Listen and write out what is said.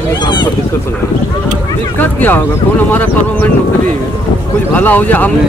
आपको दिक्कत हो जाएगी। दिक्कत क्या होगा, कौन हमारा परमानेंट नौकरी है, कुछ भला हो जाए हम।